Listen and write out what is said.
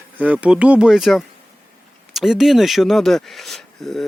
Подобається. Єдине, що треба.